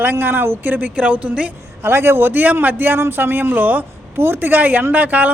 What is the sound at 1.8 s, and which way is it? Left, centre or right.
A man's voice, right.